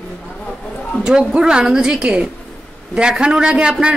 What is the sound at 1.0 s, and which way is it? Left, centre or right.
A man's voice, centre.